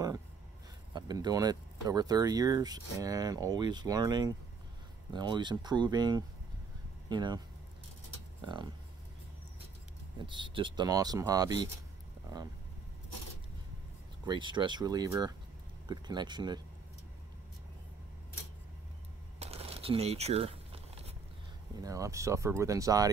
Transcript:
I've been doing it over 30 years and always learning and always improving. It's just an awesome hobby. It's a great stress reliever, good connection to nature. You know, I've suffered with anxiety.